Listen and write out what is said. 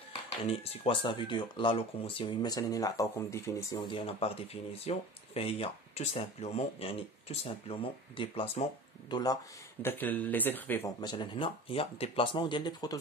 يعني c'est quoi ça veut dire la locomotion؟ مثلا الا عطاوكم définition ديالها، par définition فهي tout simplement، يعني tout simplement déplacement de la داك les êtres vivants. مثلا هنا هي déplacement ديال les.